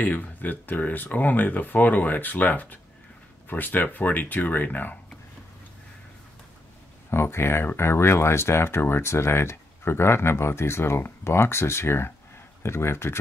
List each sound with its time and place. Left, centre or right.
0.0 s speech: left
7.1 s speech: left